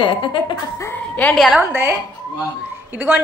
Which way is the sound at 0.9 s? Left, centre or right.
Centre.